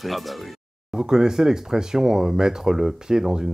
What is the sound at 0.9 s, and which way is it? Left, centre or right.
Speech, centre.